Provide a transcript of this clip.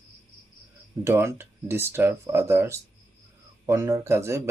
Don't disturb others. অন্যের কাজে।